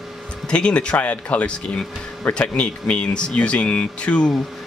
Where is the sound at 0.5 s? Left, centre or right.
Left.